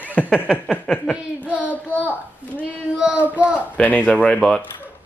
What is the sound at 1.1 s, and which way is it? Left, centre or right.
Child singing, centre.